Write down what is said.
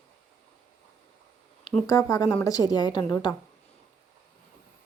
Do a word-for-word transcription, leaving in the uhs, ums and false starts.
മുക്കാൽ ഭാഗം നമ്മുടെ ശരിയായിട്ടുണ്ട് കേട്ടോ.